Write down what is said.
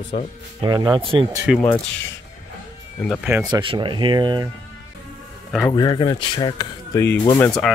What's up? All right, not seeing too much in the pants section right here. All right, we are gonna check the women's aisle.